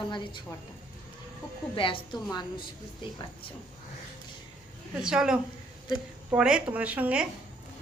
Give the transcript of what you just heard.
বাজে 6টা। ও খুব ব্যস্ত মানুষ, বুঝতেই পারছো। তো চলো, পরে তোমাদের সঙ্গে।